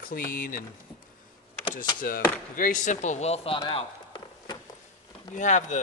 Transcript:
Clean and just very simple, well thought out. You have the